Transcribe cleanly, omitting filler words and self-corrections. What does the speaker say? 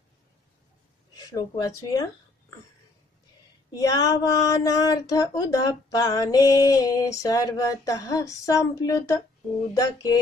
श्लोक वाचूया. यावानार्थ उदपाने सर्वतः संप्लुत उदके.